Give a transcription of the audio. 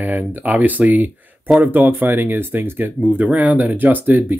And obviously, part of dogfighting is things get moved around and adjusted.